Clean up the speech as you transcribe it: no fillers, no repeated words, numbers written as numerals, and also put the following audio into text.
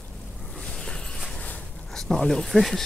That's not a little fish, it's